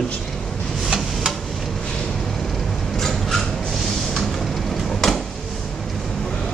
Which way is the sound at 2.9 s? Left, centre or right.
Centre.